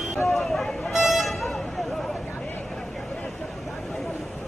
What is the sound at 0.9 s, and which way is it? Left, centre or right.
Music, centre.